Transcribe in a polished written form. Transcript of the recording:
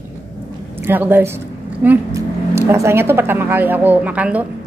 Enak guys. Rasanya tuh pertama kali aku makan tuh.